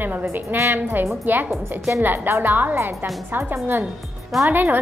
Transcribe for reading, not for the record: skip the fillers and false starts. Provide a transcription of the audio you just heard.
Này mà về Việt Nam thì mức giá cũng sẽ chênh lệch đâu đó là tầm 600.000. Và ở đây nữa.